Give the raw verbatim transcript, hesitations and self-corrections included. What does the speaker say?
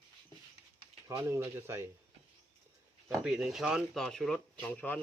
ช้อนหนึ่งเราจะใส่ กะปิหนึ่งช้อนต่อชูรสสองช้อน